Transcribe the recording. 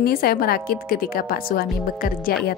Ini saya merakit ketika pak suami bekerja ya.